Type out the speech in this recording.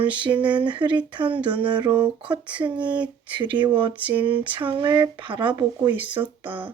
존씨는 흐릿한 눈으로 커튼이 드리워진 창을 바라보고 있었다.